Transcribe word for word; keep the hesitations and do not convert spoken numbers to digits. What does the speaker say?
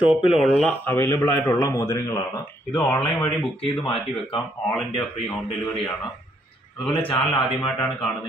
ഷോപ്പിലുള്ള available ആയിട്ടുള്ള മോതിരങ്ങളാണ്. ഇത് online വഴി ബുക്ക് ചെയ്ത് മാറ്റി വെക്കാം. All India free home delivery ആണ്. അതുപോലെ ചാനൽ ആദ്യമായിട്ടാണ് കാണുന്നത്.